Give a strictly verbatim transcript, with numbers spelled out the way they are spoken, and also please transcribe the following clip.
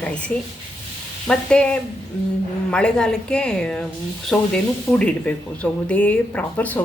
ಕಾಯಿಸಿ ಮತ್ತು ಮಳೆಗಾಲಕ್ಕೆ ಸೌದೆನೂ ಕೂಡಿಡಬೇಕು. ಸೌದೆ ಪ್ರಾಪರ್.